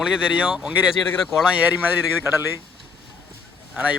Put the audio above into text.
உங்களுக்கே தெரியும், உங்கள் ஏரியா சைடு இருக்கிற குளம் ஏரி மாதிரி இருக்குது கடல். ஆனால்.